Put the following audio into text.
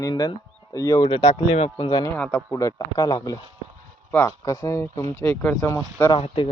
निंदन एवढं टाकले मी आपण जाणे, आता पुढं टाका लागलं. पा कसं आहे तुमच्या इकडचं मस्त राहते.